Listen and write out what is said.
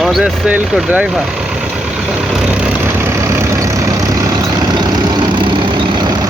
আমাদের সেলকো ড্রাইভার।